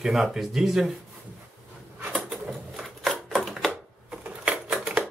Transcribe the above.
Надпись «Дизель».